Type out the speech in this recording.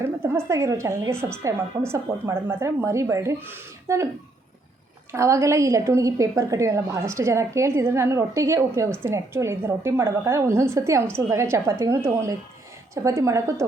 ಮತ್ತು ಹೊಸದಾಗಿರೋ ಚಾನಲ್ಗೆ ಸಬ್ಸ್ಕ್ರೈಬ್ ಮಾಡ್ಕೊಂಡು ಸಪೋರ್ಟ್ ಮಾಡೋದು ಮಾತ್ರ ಮರಿಬೇಡ್ರಿ. ನಾನು ಆವಾಗೆಲ್ಲ ಈ ಲಟ್ಟಣಿಗೆ ಪೇಪರ್ ಕಟಿಂಗೆಲ್ಲ ಭಾಳಷ್ಟು ಜನ ಕೇಳ್ತಿದ್ರು. ನಾನು ರೊಟ್ಟಿಗೆ ಉಪಯೋಗಿಸ್ತೀನಿ ಆ್ಯಕ್ಚುಲಿ. ಇದನ್ನ ರೊಟ್ಟಿ ಮಾಡ್ಬೇಕಾದ್ರೆ ಒಂದೊಂದು ಸತಿ ಅವಸರದಾಗ ಚಪಾತಿಗೂ ತೊಗೊಂಡು ಚಪಾತಿ ಮಾಡೋಕ್ಕೂ.